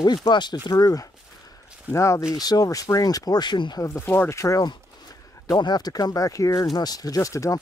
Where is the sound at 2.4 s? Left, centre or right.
Left.